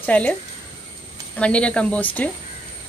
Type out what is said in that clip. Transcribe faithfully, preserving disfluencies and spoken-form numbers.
വെച്ചാൽ മണ്ണിര കമ്പോസ്റ്റ്.